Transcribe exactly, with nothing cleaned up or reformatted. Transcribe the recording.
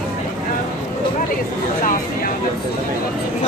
È un locale che sta sull'Appia, verso